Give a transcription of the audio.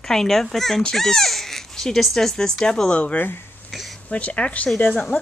Kind of, but then she just does this double over, which actually doesn't look